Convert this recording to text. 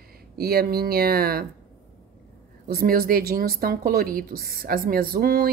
E os meus dedinhos estão coloridos. As minhas unhas.